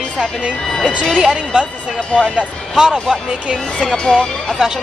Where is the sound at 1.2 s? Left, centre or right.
Right.